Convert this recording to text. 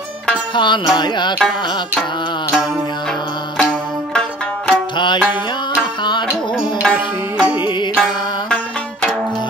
華やかかにゃたいやはろしら。